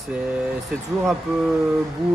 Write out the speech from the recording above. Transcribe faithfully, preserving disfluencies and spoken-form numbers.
C'est toujours un peu.